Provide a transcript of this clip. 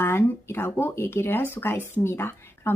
이라고 얘기를 할 수가 있습니다.